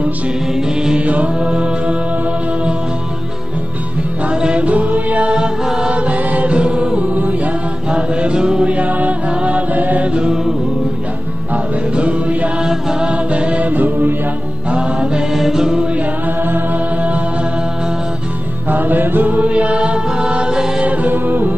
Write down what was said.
Učinio. Haleluja, haleluja, haleluja, haleluja, haleluja, haleluja, haleluja, haleluja, haleluja.